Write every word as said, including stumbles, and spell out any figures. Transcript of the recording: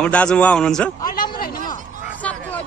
हाम्रो दाजु उहाँ हुनुहुन्छ।